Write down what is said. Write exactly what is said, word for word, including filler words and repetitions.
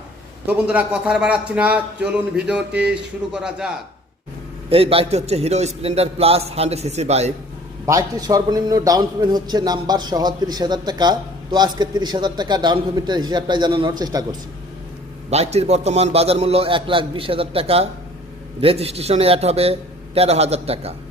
তো বন্ধুরা, কথা আর বাড়াচ্ছি না, চলুন ভিডিওটি শুরু করা যাক। এই বাইকটি হচ্ছে hero Splendor plus hundred CC bike. বাইকটির সর্বনিম্ন ডাউন পেমেন্ট হচ্ছে নাম্বার সহ তিরিশ হাজার টাকা। তো আজকে তিরিশ হাজার টাকা ডাউন পেমেন্টের হিসাবটাই জানানোর চেষ্টা করছি। বাইকটির বর্তমান বাজার মূল্য এক লাখ বিশ হাজার টাকা। রেজিস্ট্রেশনে অ্যাড হবে তেরো হাজার টাকা।